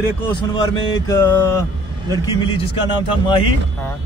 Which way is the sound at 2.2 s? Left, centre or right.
Centre.